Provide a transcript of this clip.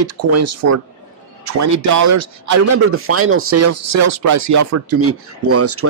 Bitcoins for $20. I remember the final sales price he offered to me was